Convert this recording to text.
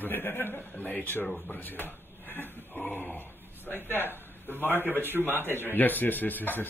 Nature of Brazil. Oh. Just like that. The mark of a true mate drinker. Yes.